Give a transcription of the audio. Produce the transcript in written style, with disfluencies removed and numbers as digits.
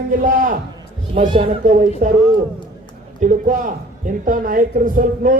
ಇಲ್ಲ, ಸ್ಮಶಾನಕ್ಕ ಒಯ್ತಾರು. ತಿಳ್ಕೊ, ಇಂಥ ನಾಯಕರನ್ನ ಸ್ವಲ್ಪ.